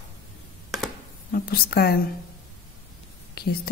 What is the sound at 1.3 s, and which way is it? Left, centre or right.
Speech, left.